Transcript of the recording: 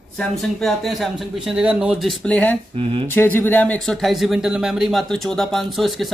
Samsung पे आते हैं, सैमसंग पीछे देखा नोच डिस्प्ले है, 6 GB RAM, 128 GB internal memory, मात्र 14,500। इसके।